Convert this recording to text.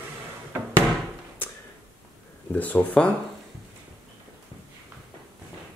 The sofa.